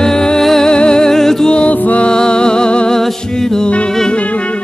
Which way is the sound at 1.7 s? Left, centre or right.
Left.